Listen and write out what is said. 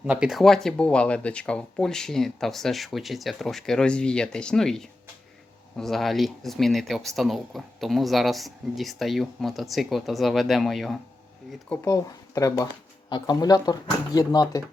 На підхваті був, але дочка в Польщі, та все ж хочеться трошки розвіятись. Ну і взагалі змінити обстановку. Тому зараз дістаю мотоцикл та заведемо його. Відкопав, треба акумулятор під'єднати.